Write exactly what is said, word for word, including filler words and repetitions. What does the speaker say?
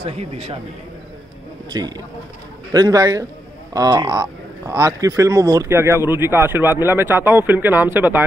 सही दिशा मिली। जी प्रिंस भाई, आ, आज की फिल्म मुहूर्त किया गया, गुरुजी का आशीर्वाद मिला। मैं चाहता हूँ फिल्म के नाम से बताएं।